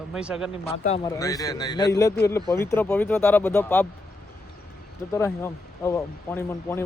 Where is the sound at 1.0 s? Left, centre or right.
Centre.